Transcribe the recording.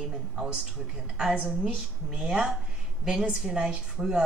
Ausdrücken. Also nicht mehr, wenn es vielleicht früher